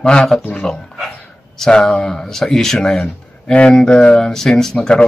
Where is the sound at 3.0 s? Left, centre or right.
Left.